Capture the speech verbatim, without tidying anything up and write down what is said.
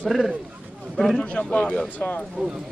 Brr.